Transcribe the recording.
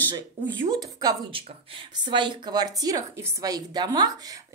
Уют в кавычках в своих квартирах и в своих домах.